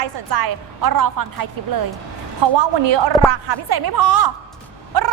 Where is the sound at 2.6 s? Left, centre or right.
Right.